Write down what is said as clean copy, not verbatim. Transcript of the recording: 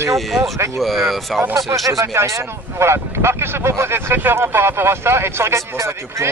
Et du coup faire avancer les choses, mais ensemble. Voilà. Marcus se propose d'être référent par rapport à ça et de s'organiser. C'est pour ça que plus on